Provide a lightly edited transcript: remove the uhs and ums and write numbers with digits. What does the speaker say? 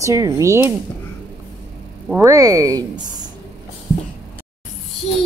To read words.